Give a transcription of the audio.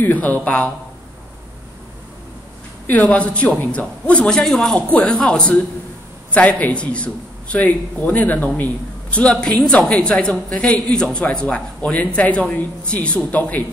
玉荷包，玉荷包是旧品种，为什么现在玉荷包好贵，很好吃？栽培技术，所以国内的农民除了品种可以栽种、可以育种出来之外，我连栽种技术都可以。